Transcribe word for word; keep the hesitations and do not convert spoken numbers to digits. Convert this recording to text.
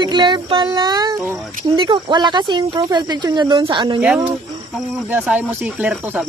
Claire pala. Hindi ko, wala kasi yung profile picture niya doon sa ano Kaya niyo. Kung basahin mo si Claire to, sabi.